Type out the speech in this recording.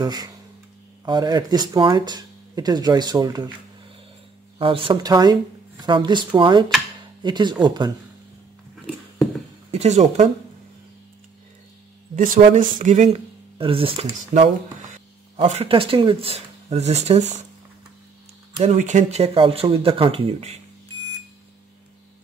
Or at this point it is dry solder, or sometime from this point it is open. It is open. This one is giving resistance. Now after testing with resistance, then we can check also with the continuity.